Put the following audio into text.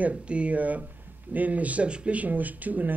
Then the subscription was 2.5.